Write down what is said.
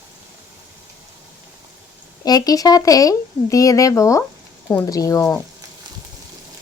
একই সাথেই দিয়ে দেব কুঁদরিও।